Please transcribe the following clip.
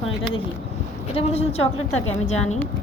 এখন এটা দেখি, এটার মধ্যে শুধু চকলেট থাকে আমি জানি।